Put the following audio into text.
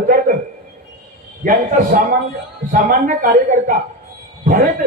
यांचा सामान्य कार्यकर्ता भरत.